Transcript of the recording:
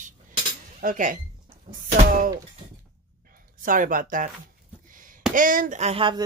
Okay, so sorry about that. And I have